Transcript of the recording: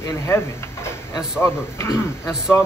In heaven, and saw the